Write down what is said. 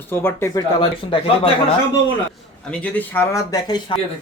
Sober টাইপের collection দেখাতে পারবো না। সম্ভব না। আমি যদি সারা রাত দেখাই।